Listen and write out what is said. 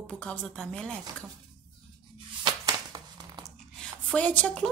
Por causa da meleca. Foi a tia.